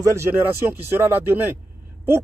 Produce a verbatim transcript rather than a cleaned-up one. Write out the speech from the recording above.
Nouvelle génération qui sera là demain. Pour